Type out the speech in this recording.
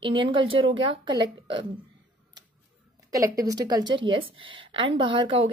Indian culture हो गया, collectivistic culture, yes, and बाहर का हो गया।